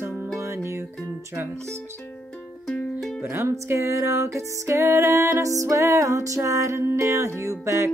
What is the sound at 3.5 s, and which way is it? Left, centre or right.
Music, right.